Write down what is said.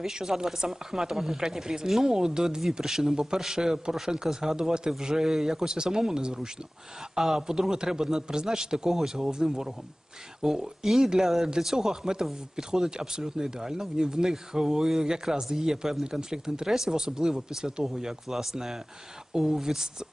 Навіщо згадувати саме Ахметова, конкретні прізвища? Ну, дві причини. По-перше, Порошенка згадувати вже якось і самому незручно. А по-друге, треба призначити когось головним ворогом. І для цього Ахметов підходить абсолютно ідеально. В них якраз є певний конфлікт інтересів, особливо після того, як, власне, у